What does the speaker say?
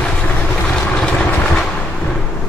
(no speech)